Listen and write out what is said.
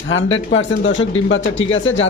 100% দর্শক ডিম বাচ্চা ঠিক আছে।